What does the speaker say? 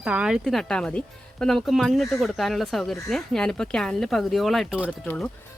താഴ്ത്തി നട്ടാൽ മതി. അപ്പോൾ നമുക്ക് മണ്ണിട്ട് കൊടുക്കാനുള്ള സൗകര്യത്തിന് ഞാനിപ്പോൾ ക്യാനിൽ പകുതിയോളം ഇട്ട് കൊടുത്തിട്ടുള്ളൂ.